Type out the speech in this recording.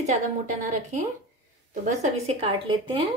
ज़्यादा मोटा ना रखें। तो बस अब इसे काट लेते हैं।